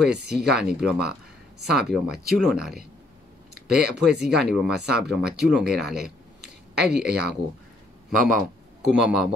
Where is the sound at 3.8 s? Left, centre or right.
Right.